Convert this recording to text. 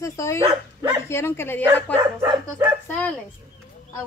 Entonces hoy me dijeron que le diera 400 quetzales. A